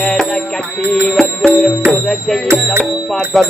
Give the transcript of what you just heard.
கட்டி வந்து புதைச்ச இடம் பார்ப்பது.